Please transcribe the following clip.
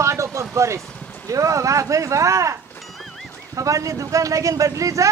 આડો પગ કરીશ. લ્યો વાહ ભાઈ વાહ, ખબારની દુકાન નાખીને બદલી જા.